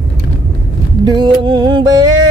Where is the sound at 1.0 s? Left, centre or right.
Centre.